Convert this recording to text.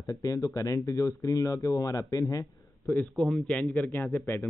सकते हैं। तो करंट जो स्क्रीन लॉक है वो हमारा पिन है, तो इसको हम चेंज करके यहाँ से पैटर्न।